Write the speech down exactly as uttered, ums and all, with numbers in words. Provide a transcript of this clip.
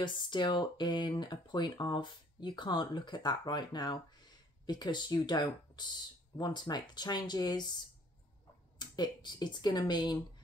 You're still in a point of you can't look at that right now because you don't want to make the changes. It, it's gonna mean